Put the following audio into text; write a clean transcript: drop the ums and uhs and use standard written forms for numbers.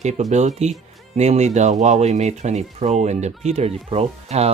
capability, namely the Huawei Mate 20 Pro and the P30 Pro.